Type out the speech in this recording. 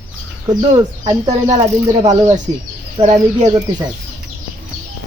কুদ্দুস, আমি তোরে মেলা দিন ধরে ভালোবাসি, তোরে আমি বিয়ে করতে চাই।